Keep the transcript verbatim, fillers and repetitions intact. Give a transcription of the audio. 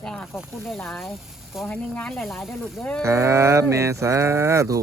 จ้าขอบคุณหลายๆขอให้มีงานหลายๆเด้อลูกเด้อ ครับแม่สาธุ